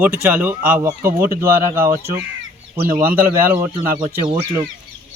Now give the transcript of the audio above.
Vote చాలు. ఆ ఒక్క ఓటు ద్వారా కావచ్చు, కొన్ని వందల వేల ఓట్లు నాకు వచ్చే ఓట్లు.